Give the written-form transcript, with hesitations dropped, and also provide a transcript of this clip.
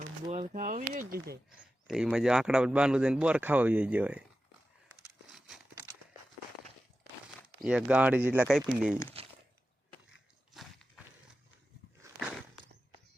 બોર ખાવા જ છે. એમાં જે આંકડા બાંધું દઈને બોર ખાવા ગયો હોય. એક ગાડી જેટલા કાપી લેવી.